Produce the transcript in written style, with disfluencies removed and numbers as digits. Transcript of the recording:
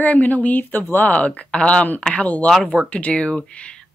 I'm gonna leave the vlog. I have a lot of work to do.